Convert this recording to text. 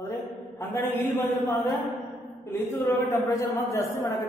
ಅಂದ್ರೆ ಹಂಗ ನೀವು ಇಲ್ಲಿ ಬಂದ್ರಪ್ಪ ಅಂದ್ರೆ ಇಲ್ಲಿ ಇದ್ದದ್ರೊಳಗೆ ಟೆಂಪರೇಚರ್ ಮತ್ತೆ ಜಾಸ್ತಿ ಮಾಡಕ್ಕೆ.